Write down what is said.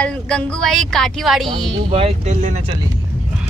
गंगूबाई काठीवाड़ी। गंगूबाई तेल लेने चली।